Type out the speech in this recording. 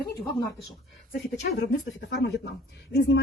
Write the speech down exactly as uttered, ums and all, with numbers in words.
Зверніть увагу на артишок. Це фіточай виробництва Фітофарма В'єтнам. Він знімає.